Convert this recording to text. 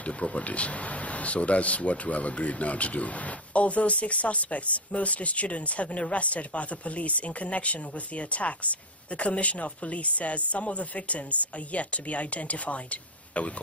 The properties. So that's what we have agreed now to do. Although 6 suspects, mostly students, have been arrested by the police in connection with the attacks, the Commissioner of Police says some of the victims are yet to be identified. We